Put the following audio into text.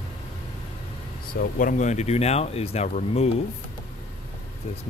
So what I'm going to do now is now remove this.